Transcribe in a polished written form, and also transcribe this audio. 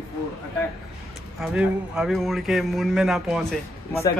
अभी अभी उड़ के मून में ना पहुंचे मत।